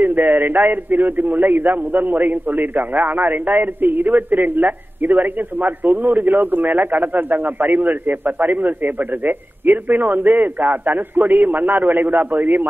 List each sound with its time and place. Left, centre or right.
0.0 s a man's voice: right